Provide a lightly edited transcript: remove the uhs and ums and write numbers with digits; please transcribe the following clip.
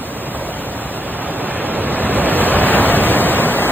(no speech)